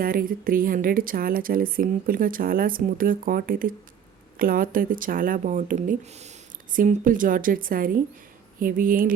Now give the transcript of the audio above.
శారీ అయితే 300. చాలా చాలా సింపుల్గా, చాలా స్మూత్గా, క్లాత్ అయితే చాలా బాగుంటుంది. Simple georgette sari, heavy ఏం.